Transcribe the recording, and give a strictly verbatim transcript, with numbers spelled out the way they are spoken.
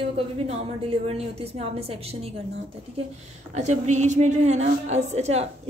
वो कभी भी नॉर्मल डिलीवर नहीं होती, इसमें आपने सेक्शन ही करना होता है, ठीक है। अच्छा, ब्रीच में जो है ना, अच्छा।